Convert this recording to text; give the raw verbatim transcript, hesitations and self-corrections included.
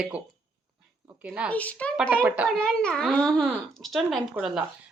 ಓಕೆನಾ? ಪಟ ಪಟ. ಹ್ಞೂ ಹ್ಞೂ ಇಷ್ಟೊಂದು ಟೈಮ್ ಕೊಡಲ್ಲ.